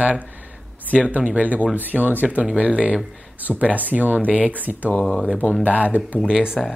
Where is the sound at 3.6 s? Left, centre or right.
Right.